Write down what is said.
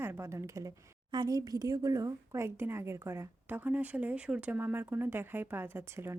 আর বদন খেলে। আর এই ভিডিওগুলো কয়েকদিন আগের করা, তখন আসলে সূর্য মামার কোনো দেখাই পাওয়া যাচ্ছিল না।